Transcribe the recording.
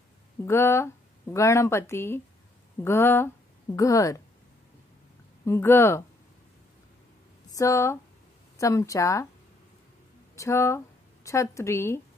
ग गणपती, घ घर. ग. च चमचा, छ छत्री.